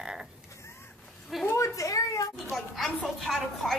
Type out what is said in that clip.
Oh, it's Ariel. Like, I'm so tired of quiet.